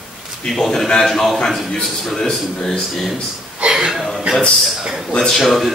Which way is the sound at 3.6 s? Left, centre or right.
Right.